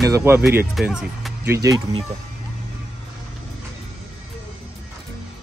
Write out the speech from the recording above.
Inaweza kuwa very expensive juu haijaitumika.